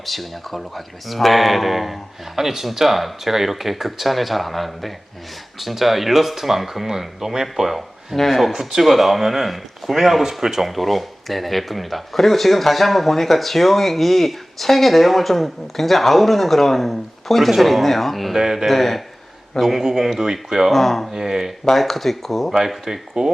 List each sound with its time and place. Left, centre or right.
0.0 s speech: centre
8.1 s speech: centre
8.5 s speech: centre
10.7 s speech: centre
18.3 s speech: centre
18.7 s speech: centre
19.8 s speech: centre
20.7 s speech: centre
21.1 s speech: centre
21.8 s speech: centre
22.5 s speech: centre